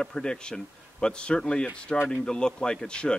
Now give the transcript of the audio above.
A prediction, but certainly it's starting to look like it should.